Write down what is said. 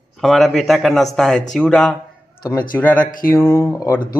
हमारा बेटा का नाश्ता है चिवड़ा, तो मैं चिवड़ा रखी हूँ और दूध।